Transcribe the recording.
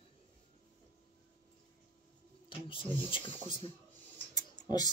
Там с водичкой вкусно. Аж.